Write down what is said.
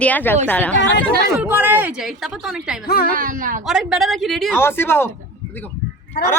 দেয়া যাক তারা। গোসল করা হয়ে যায়, তারপর তো অনেক টাইম আছে। অনেক বেটারা কি রেডি? আওয়াজই বাহ।